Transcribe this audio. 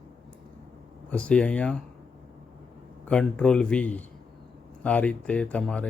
પછી અહીંયા કંટ્રોલ વી. આ રીતે તમારે.